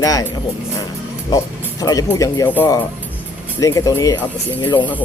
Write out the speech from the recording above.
ได้ครับผมถ้าเราจะพูดอย่างเดียวก็ เล่นแค่ตัวนี้เอาเสียงนี้ลงครับผม